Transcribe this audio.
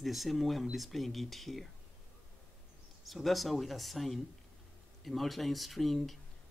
The same way I'm displaying it here. So that's how we assign a multiline string.